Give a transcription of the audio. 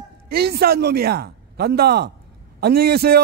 인싸 놈이야. 간다. 안녕히 계세요.